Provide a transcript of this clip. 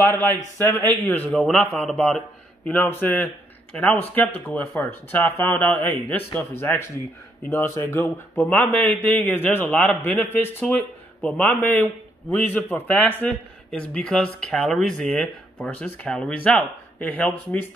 About it like 7-8 years ago when I found about it. You know what I'm saying? And I was skeptical at first until I found out, hey, this stuff is actually, you know what I'm saying, good. But my main thing is there's a lot of benefits to it. But my main reason for fasting is because calories in versus calories out. It helps me.